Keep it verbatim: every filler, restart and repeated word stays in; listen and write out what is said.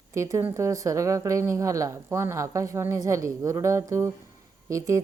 तेथून तो स्वर्गाकडे निघाला. पण आकाशवाणी झाली, गरुडा, तू येथे.